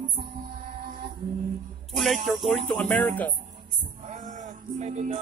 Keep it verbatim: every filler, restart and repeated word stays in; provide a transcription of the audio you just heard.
Too late, you're going to America. Uh, maybe not.